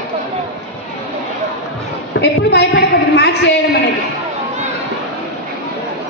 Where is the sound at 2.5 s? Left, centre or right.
Left.